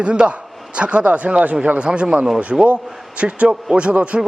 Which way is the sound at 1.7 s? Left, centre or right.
Right.